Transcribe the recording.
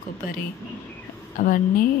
కొబ్బరి అవన్నీ.